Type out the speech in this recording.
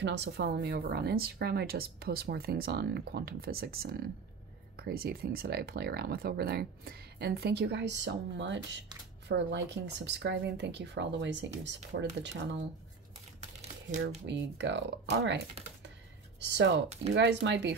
Can also follow me over on Instagram. I just post more things on quantum physics and crazy things that I play around with over there. And thank you guys so much for liking, subscribing. Thank you for all the ways that you've supported the channel. Here we go. All right. So you guys might be